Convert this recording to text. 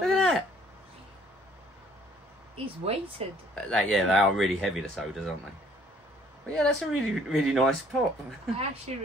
Look at that. He's weighted. Yeah, they are really heavy, the sodas, aren't they? But yeah, that's a really, really nice pop. I actually